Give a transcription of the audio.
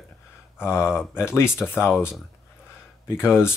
at least 1,000, because